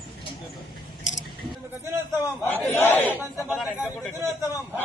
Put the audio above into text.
దినోత్సవం, ప్రపంచ మత్స్య కార్మిక దినోత్సవం.